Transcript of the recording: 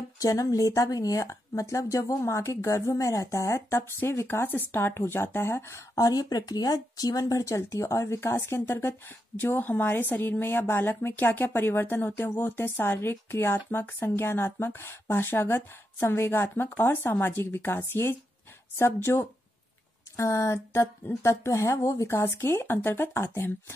जन्म लेता भी नहीं है, मतलब जब वो माँ के गर्भ में रहता है तब से विकास स्टार्ट हो जाता है और ये प्रक्रिया जीवन भर चलती है। और विकास के अंतर्गत जो हमारे शरीर में या बालक में क्या क्या परिवर्तन होते हैं वो होते हैं शारीरिक, क्रियात्मक, संज्ञानात्मक, भाषागत, संवेगात्मक और सामाजिक विकास। ये सब जो तत्व हैं वो विकास के अंतर्गत आते हैं।